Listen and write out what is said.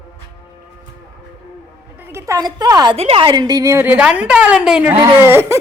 എനിക്ക് തണുത്ത അതിലാരുണ്ട് ഇനി? ഒരു രണ്ടാളുണ്ട് ഇതിനുള്ളില്.